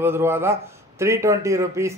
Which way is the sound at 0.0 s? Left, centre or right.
Centre.